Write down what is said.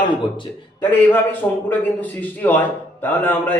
করছে। তাহলে এইভাবেই শঙ্কুটা কিন্তু সৃষ্টি হয়। তাহলে আমরা